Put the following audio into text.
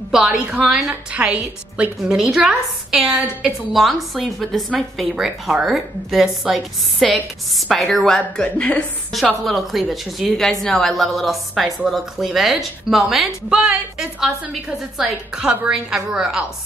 Bodycon tight like mini dress, and it's long sleeve, but this is my favorite part, this like sick spider web goodness. Show off a little cleavage because you guys know I love a little spice, a little cleavage moment, but it's awesome because it's like covering everywhere else.